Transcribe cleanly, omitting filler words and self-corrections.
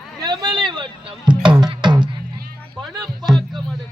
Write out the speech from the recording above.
நெமிலி வட்டம் பணப்பாக்கம்.